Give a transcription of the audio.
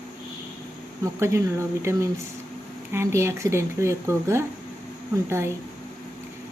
మొక్కజొన్నలో vitamins, anti ఆక్సిడెంట్లు ఎక్కువగా ఉంటాయి.